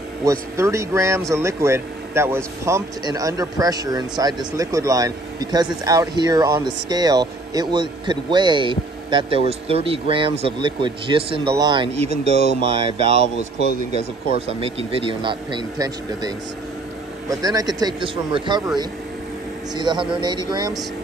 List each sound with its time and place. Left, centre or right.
0.2 s speech: centre
14.6 s speech: right
17.4 s speech: centre
19.7 s speech: centre